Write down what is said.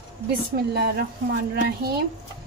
बिस्मिल्लाहिर्रहमानिर्रहीम।